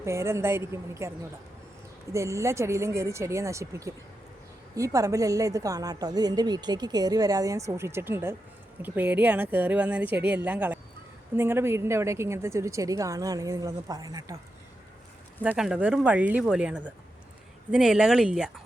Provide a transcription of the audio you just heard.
പേരെന്തായിരിക്കും എനിക്കറിഞ്ഞൂടാ. ഇതെല്ലാ ചെടിയിലും കയറി ചെടിയെ നശിപ്പിക്കും. ഈ പറമ്പിലെല്ലാം ഇത് കാണാം കേട്ടോ. ഇത് എന്റെ വീട്ടിലേക്ക് കയറി വരാതെ ഞാൻ സൂക്ഷിച്ചിട്ടുണ്ട്. എനിക്ക് പേടിയാണ് കയറി വന്നതിന്റെ ചെടിയെല്ലാം കളയും. നിങ്ങളുടെ വീടിന്റെ അവിടേക്ക് ഇങ്ങനത്തെ ഒരു ചെടി കാണുകയാണെങ്കിൽ നിങ്ങളൊന്ന് പറയണം കേട്ടോ. ഇതാ കണ്ടോ, വെറും വള്ളി പോലെയാണിത്. ഇതിന് ഇലകളില്ല.